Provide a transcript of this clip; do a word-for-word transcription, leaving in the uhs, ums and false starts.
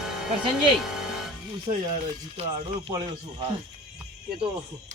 કરશનજી. હું છે યાર, હજી તો આડો પડ્યો છું હાલ. એ તો.